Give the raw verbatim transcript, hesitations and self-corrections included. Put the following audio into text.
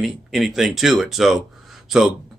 any, anything to it. So, so.